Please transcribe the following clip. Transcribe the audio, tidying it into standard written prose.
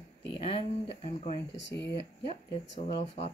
The end, I'm going to see, yep, it's a little floppy.